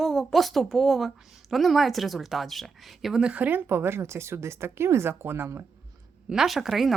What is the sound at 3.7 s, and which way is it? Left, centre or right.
Speech, right.